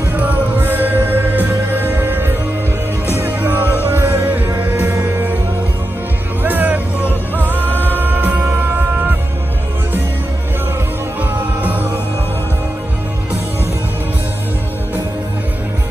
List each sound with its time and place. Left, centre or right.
0.1 s music: right
6.4 s music: right
11.1 s music: right